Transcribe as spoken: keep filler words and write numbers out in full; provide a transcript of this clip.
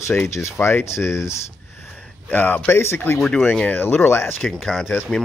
Sage's Fights is uh, basically we're doing a literal ass kicking contest. Me and